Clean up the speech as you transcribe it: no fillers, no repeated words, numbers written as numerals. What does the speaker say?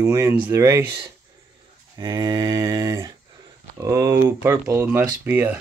Wins the race. And oh, purple must be a